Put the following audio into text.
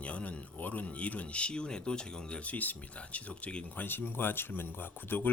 연운, 월운, 일운, 시운에도 적용될 수 있습니다. 지속적인 관심과 질문과 구독을